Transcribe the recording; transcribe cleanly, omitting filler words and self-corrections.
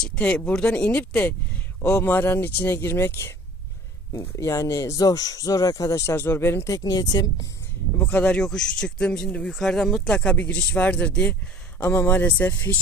Buradan inip de o mağaranın içine girmek yani zor, zor arkadaşlar, zor. Benim tek niyetim bu kadar yokuşu çıktığım için yukarıdan mutlaka bir giriş vardır diye. Ama maalesef hiç.